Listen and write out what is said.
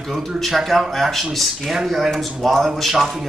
Go through checkout, I actually scanned the items while I was shopping.